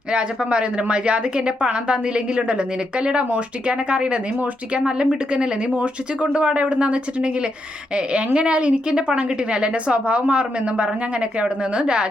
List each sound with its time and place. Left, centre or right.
0.1 s speech: right